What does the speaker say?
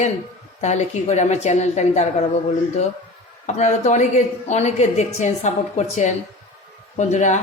তাহলে কি করে আমার চ্যানেলটা আমি দাঁড় করাবো বলুন তো? আপনারা তো অনেকে অনেকে দেখছেন, সাপোর্ট করছেন বন্ধুরা।